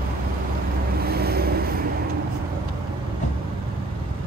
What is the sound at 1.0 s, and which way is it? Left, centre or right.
Vehicle, right.